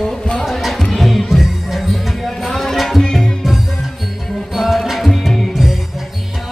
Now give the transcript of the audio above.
गोपाल की जय, कन्हैया लाल की, मदन गोपाल की जय।